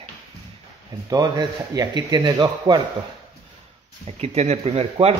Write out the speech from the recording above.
Entonces, y aquí tiene dos cuartos. Aquí tiene el primer cuarto.